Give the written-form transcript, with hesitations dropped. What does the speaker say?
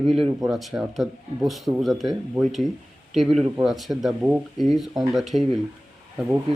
টেবিলের উপর আছে, অর্থাৎ বস্তু বোঝাতে বইটি টেবিলের উপর আছে। The book is on the table. The book.